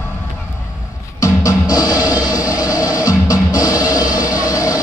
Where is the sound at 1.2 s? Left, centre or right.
Left.